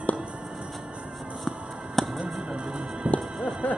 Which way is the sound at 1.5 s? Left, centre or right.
Centre.